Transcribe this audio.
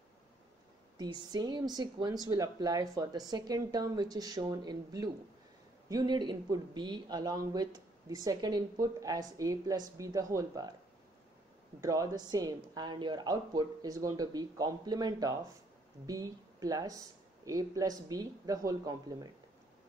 The same sequence will apply for the second term, which is shown in blue. You need input B along with the second input as A plus B the whole bar. Draw the same and your output is going to be complement of B plus A plus B the whole complement.